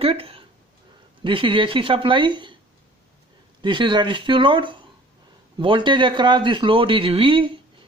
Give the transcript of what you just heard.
This is AC supply, this is resistive load. Voltage across this load is V.